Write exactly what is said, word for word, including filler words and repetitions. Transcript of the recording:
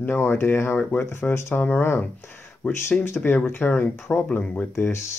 No idea how it worked the first time around, which seems to be a recurring problem with this.